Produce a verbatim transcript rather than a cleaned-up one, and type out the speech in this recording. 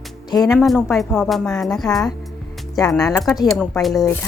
เทน้ำมันลงไปพอประมาณนะคะ จากนั้นแล้วก็เทียมลงไปเลยค่ะ